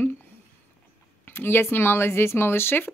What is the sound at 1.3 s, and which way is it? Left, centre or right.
Speech, left.